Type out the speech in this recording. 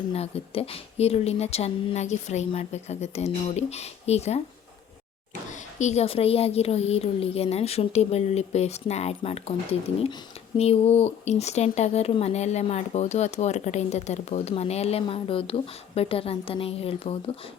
ಆಗುತ್ತೆ. ಈರುಳ್ಳಿನ ಚೆನ್ನಾಗಿ ಫ್ರೈ ಮಾಡಬೇಕಾಗುತ್ತೆ ನೋಡಿ. ಈಗ ಫ್ರೈ ಆಗಿರೋ ಈರುಳ್ಳಿಗೆ ನಾನು ಶುಂಠಿ ಬೆಳ್ಳುಳ್ಳಿ ಪೇಸ್ಟ್ನ ಆ್ಯಡ್ ಮಾಡ್ಕೊತಿದ್ದೀನಿ. ನೀವು ಇನ್ಸ್ಟೆಂಟಾಗಾದ್ರು ಮನೆಯಲ್ಲೇ ಮಾಡ್ಬೋದು ಅಥವಾ ಹೊರಗಡೆಯಿಂದ ತರ್ಬೋದು. ಮನೆಯಲ್ಲೇ ಮಾಡೋದು ಬೆಟರ್ ಅಂತಲೇ ಹೇಳ್ಬೋದು.